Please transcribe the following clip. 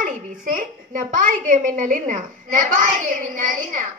ಗಾಳಿ ವೀಸೆ. ನಪಾಯಿಗೆ ಮಿನ್ನಲಿನ್ನ. ನಪಾಯಿಗೆ ಮಿನ್ನಲಿನ್ನ.